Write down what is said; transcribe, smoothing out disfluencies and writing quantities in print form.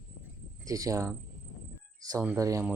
तिच्या सौंदर्यामुळे.